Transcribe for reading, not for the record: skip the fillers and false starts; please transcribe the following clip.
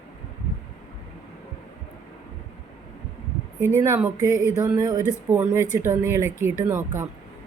ഇനി നമുക്ക് ഇതൊന്ന് ഒരു സ്പൂൺ വെച്ചിട്ടൊന്ന് ഇളക്കിയിട്ട് നോക്കാം.